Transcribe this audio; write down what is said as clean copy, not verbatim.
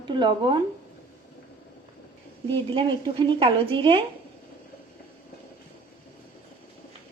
একটু লবণ দিয়ে দিলাম, একটুখানি কালো জিরে।